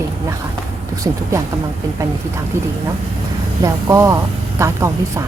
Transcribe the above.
นะคะ ทุกสิ่งทุกอย่างกำลังเป็นไปในทิศทางที่ดีเนาะ แล้วก็การ์ดกองที่